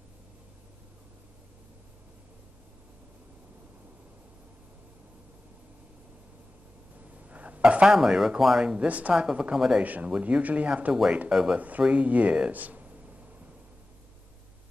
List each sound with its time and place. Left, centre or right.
7.2 s speech: right; by 8.7 s centre
8.7 s speech: right
9.1 s speech: centre
9.8 s speech: right
10.1 s speech: right
11.2 s speech: centre
11.5 s speech: right